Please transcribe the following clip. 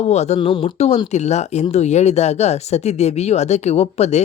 ಅದನ್ನು ಮುಟ್ಟುವಂತಿಲ್ಲ ಎಂದು ಹೇಳಿದಾಗ ಸತೀದೇವಿಯು ಅದಕ್ಕೆ ಒಪ್ಪದೆ.